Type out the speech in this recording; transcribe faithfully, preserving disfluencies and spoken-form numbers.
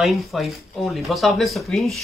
Nine five only. बस आपने screen.